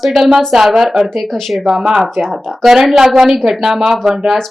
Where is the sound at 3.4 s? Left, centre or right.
Centre.